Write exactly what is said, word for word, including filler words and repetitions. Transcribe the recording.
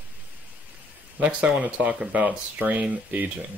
Next, I want to talk about strain aging.